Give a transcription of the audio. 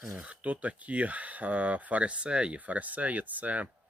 Хто такі фарисеї? Фарисеї – це